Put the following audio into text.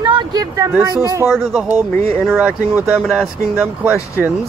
Not give them my name. This was part of the whole me interacting with them and asking them questions.